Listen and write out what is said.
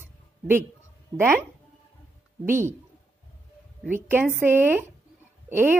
big than B. We can say A.